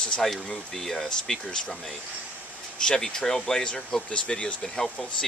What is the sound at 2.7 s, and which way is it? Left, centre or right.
Speech, centre.